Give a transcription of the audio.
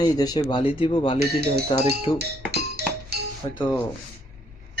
এই দেশে বালি দিব, বালি দিলে হয়তো আরেকটু হয়তো।